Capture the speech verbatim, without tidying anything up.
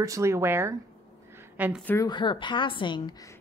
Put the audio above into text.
Spiritually aware, and through her passing,